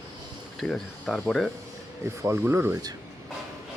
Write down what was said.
ঠিক আছে, তারপরে এই ফলগুলো রয়েছে।